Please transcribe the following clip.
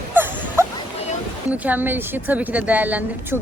Mükemmel işi tabii ki de değerlendirip çok